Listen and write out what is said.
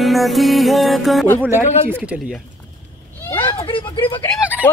वो लहर की चीज की चली है। पकड़ी पकड़ी पकड़ी।